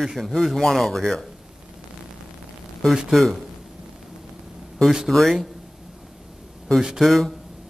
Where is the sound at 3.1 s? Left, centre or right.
Centre.